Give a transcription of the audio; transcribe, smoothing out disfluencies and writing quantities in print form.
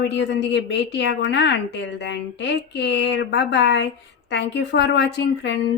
ವಿಡಿಯೋದೊಂದಿಗೆ ಭೇಟಿಯಾಗೋಣ. Until then, take care, bye. Thank you for watching, friends.